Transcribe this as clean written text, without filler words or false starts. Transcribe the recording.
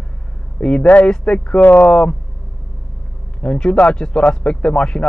Ideea este că, în ciuda acestor aspecte, mașina